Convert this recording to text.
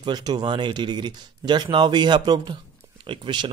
Equals to 180 degree. Just now we have proved equation.